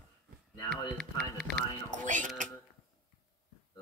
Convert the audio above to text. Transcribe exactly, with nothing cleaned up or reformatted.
Now it is time to sign all of them.